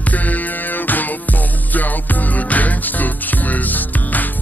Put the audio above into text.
Era, funked out with a gangster twist.